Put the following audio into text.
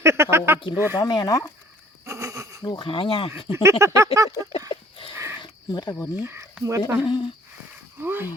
เขาก็กินโลดเนาะแม่เนาะ ลูกหายาก เมื่อแต่บนี้ เมื่อจ้ะ